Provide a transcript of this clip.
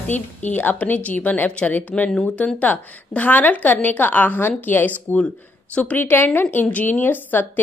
ही अपने जीवन एवं चरित्र में नूतनता धारण करने का आह्वान किया। School superintendent engineer